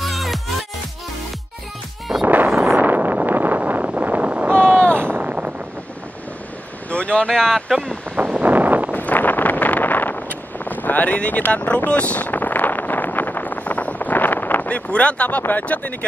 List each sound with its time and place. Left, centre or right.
0.0 s music: centre
2.2 s a sound: right
2.8 s vehicle: right
4.9 s a sound: right
5.2 s wind noise: right
6.9 s vehicle: left
7.3 s speech: centre
8.3 s wind: right
8.9 s wind noise: left
11.2 s a sound: left
14.9 s speech: left